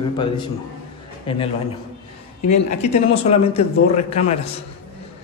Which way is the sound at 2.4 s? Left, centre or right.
Centre.